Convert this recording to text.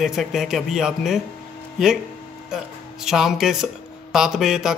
देख सकते हैं कि अभी आपने ये शाम के 7 बजे तक।